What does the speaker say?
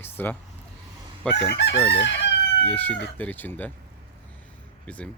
Ekstra. Bakın böyle yeşillikler içinde bizim.